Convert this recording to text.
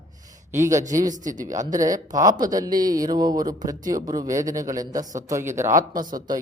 ಈಗ ಜೀವಿಸ್ತಿದ್ದೀವಿ. ಅಂದರೆ ಪಾಪದಲ್ಲಿ ಇರುವವರು ಪ್ರತಿಯೊಬ್ಬರು ವೇದನೆಗಳಿಂದ ಸತ್ತೋಗಿದ್ದಾರೆ, ಆತ್ಮ ಸತ್ತೋಗಿ.